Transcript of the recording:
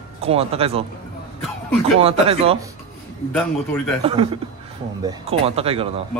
コーンあったかいぞ。コーンあったかいぞ。暖を取りたい。コーンで。コーンあったかいからな。